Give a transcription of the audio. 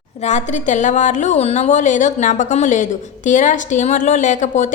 రాత్రి తెల్లవార్లూ ఉన్నవో లేదో జ్ఞాపకము లేదు. తీరా స్టీమరులో లేకపోతే.